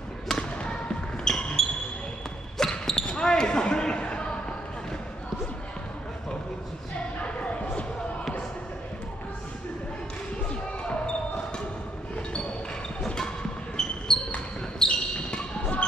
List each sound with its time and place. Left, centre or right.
0.4 s basketball bounce: left
1.2 s basketball bounce: centre
7.2 s a sound: left
13.0 s basketball bounce: centre
14.8 s basketball bounce: left